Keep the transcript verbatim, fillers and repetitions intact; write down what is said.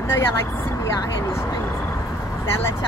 I know y'all like to see me out here in these streets. Now let y'all.